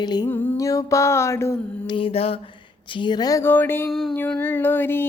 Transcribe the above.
തെളിഞ്ഞു പാടുന്നിതാ ചിറകൊടിഞ്ഞുള്ളൊരി.